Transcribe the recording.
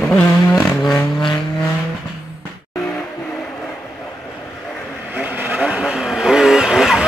(no speech)